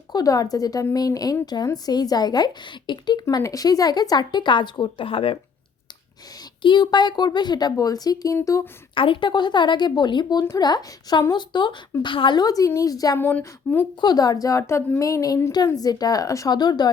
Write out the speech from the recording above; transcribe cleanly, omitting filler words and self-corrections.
দরজা যেটা main entrance, সেই জায়গায় একটি মানে সেই জায়গায় চারটে কাজ করতে হবে। কী উপায়ে করবে সেটা বলছি, কিন্তু আরেকটা কথা তার আগে বলি বন্ধুরা, সমস্ত ভালো জিনিস যেমন মুখ্য দরজা অর্থাৎ মেইন এন্ট্রান্স যেটা সদর দরজা।